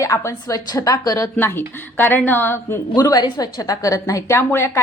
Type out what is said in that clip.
आपण स्वच्छता करत नाहीत, कारण गुरुवारी स्वच्छता करत नाही, त्यामुळे काय.